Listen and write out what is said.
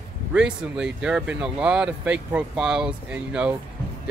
Recently, there have been a lot of fake profiles, and you know,